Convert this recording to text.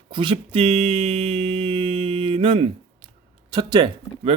90D는 첫째,